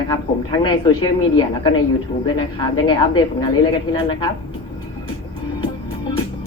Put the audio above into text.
นะครับผมทั้งในโซเชียลมีเดียแล้วก็ใน YouTube ด้วยนะครับ ยังไงอัปเดตผลงานเรื่อยๆกันที่นั่นนะครับ